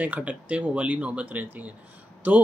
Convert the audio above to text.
खटकते हैं, वो वाली नौबत रहती है। तो।